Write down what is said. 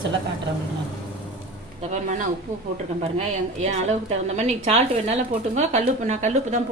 சொல்ல காட்டுறேன் உங்களுக்கு நான். இந்த பாரும்மா, நான் உப்பு போட்டிருக்கேன் பாருங்கள். என் அளவுக்கு தகுந்த மாதிரி நீங்கள் சால்ட்டு வேணாலும் போட்டுங்க. கல்லுப்பு, நான் கல்லுப்பு தான்.